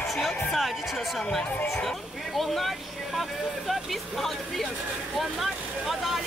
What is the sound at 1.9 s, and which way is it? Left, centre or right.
A woman's voice, centre.